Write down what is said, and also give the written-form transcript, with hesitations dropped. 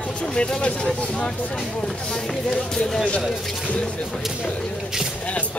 প্রচুর মেটাল আছে।